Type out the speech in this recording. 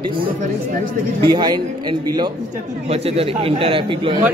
Behind and below হচ্ছে তোর inter.